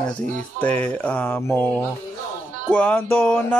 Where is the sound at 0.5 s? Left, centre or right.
Centre.